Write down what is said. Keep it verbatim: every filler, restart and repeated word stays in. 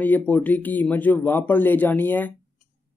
ये पोल्ट्री की इमेज वहाँ पर ले जानी है।